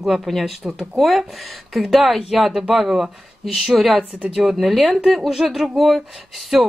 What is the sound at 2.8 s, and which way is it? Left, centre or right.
Speech, centre.